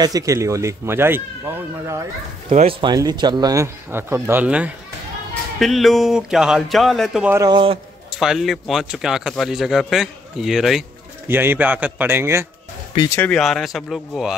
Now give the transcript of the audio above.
कैसी खेली होली, मजा आई? बहुत मजा आई। तो गाइस फाइनली चल रहे हैं आखत डालने। पिल्लू क्या हाल चाल है तुम्हारा? फाइनली पहुंच चुके हैं आखत वाली जगह पे। ये रही, यहीं पे आखत पड़ेंगे। पीछे भी आ रहे हैं सब लोग, वो आ।